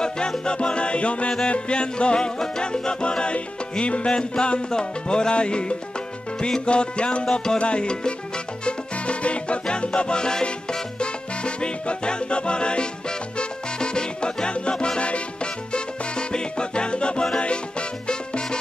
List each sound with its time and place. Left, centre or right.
0.5 s music: left
8.6 s salsa music: left